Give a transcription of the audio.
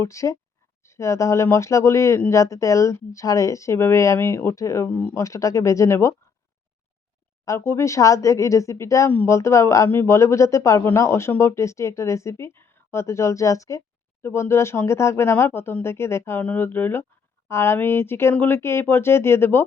উঠছে। তাহলে মশলাগুলি যাতে তেল ছাড়ে সেভাবে আমি উঠে মশলাটাকে ভেজে নেব। আর খুবই স্বাদ এই রেসিপিটা, বলতে পারবো আমি বলে বোঝাতে পারবো না, অসম্ভব টেস্টি একটা রেসিপি হতে চলছে আজকে। তো বন্ধুরা সঙ্গে থাকবেন আমার, প্রথম থেকে দেখার অনুরোধ রইল। আর আমি চিকেনগুলিকে এই পর্যায়ে দিয়ে দেবো।